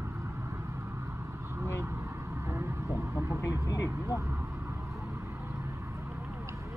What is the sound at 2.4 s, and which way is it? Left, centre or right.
Vehicle, right.